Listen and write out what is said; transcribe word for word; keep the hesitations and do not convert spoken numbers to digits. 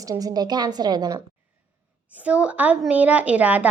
ക്വസ്റ്റ്യൻസിന്റെയൊക്കെ answer എഴുതണം. So अब मेरा इरादा.